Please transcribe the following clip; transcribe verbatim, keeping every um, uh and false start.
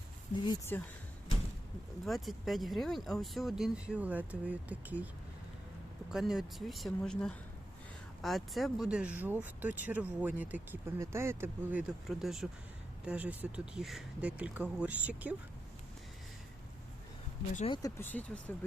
Дивіться, двадцять п'ять гривень, а ось один фіолетовий такий. Поки не оцвівся, можна. А це буде жовто-червоні такі, пам'ятаєте, були до продажу. Теж ось тут їх декілька горщиків. Бажаєте, пишіть в особисті.